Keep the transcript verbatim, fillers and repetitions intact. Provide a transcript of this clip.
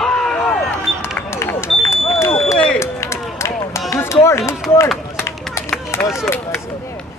No way! Who scored? Who scored? Nice up, nice up.